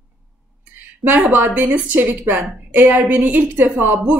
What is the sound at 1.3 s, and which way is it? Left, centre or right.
A woman's voice, right.